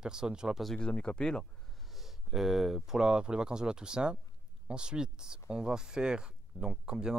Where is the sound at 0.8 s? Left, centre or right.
Left.